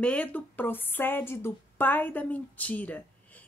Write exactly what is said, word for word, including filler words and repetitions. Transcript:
Medo procede do pai da mentira.